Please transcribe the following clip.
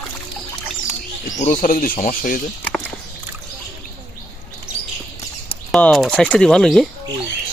এই পুরো ছাড়া যদি সমস্যা হয়ে যায়। ও সাইজটা দিয়ে ভালোই।